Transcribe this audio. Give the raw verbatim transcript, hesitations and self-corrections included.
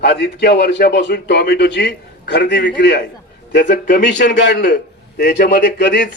आज इतक्या वर्षापासून टोमॅटोची खरेदी विक्री आहे, त्याचं कमिशन काढलं तर याच्यामध्ये कधीच.